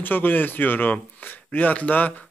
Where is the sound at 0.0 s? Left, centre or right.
Left.